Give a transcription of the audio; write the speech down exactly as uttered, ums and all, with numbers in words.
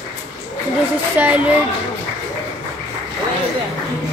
This is salad.